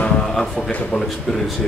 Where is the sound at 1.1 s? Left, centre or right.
Centre.